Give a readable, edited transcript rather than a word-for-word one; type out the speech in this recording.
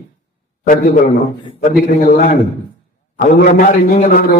படுத்திக் கொள்ளணும். படுத்திக்கிறீங்களா? அவங்கள மாதிரி நீங்கள் ஒரு